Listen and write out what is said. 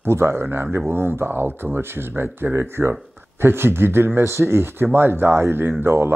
Bu da önemli. Bunun da altını çizmek gerekiyor. Peki gidilmesi ihtimal dahilinde olan